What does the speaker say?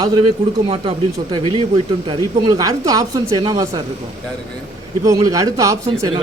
ஆதரவே கொடுக்க மாட்டோம் அப்படின்னு சொல்லிட்டு வெளியே போயிட்டோம்ட்டாரு. இப்போ உங்களுக்கு அடுத்த ஆப்ஷன்ஸ் என்னவா சார் இருக்கும்? யாருக்கு? இப்போ உங்களுக்கு அடுத்த ஆப்ஷன்ஸ் என்ன?